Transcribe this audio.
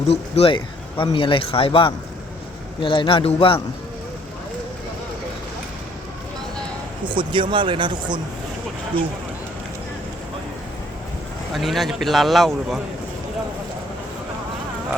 ดูด้วยว่ามีอะไรขายบ้าง มีอะไรน่าดูบ้าง ผู้คนเยอะมากเลยนะทุกคน ดู อันนี้น่าจะเป็นร้านเหล้าหรือเปล่า